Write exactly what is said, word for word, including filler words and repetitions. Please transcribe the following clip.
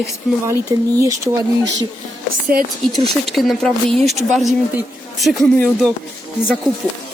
Eksponowali ten jeszcze ładniejszy set i troszeczkę naprawdę jeszcze bardziej mnie tutaj przekonują do zakupu.